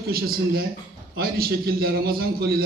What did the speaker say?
Köşesinde aynı şekilde Ramazan kolileri.